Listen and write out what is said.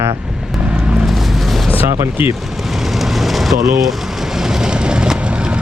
20,000 กีบ ต่อโล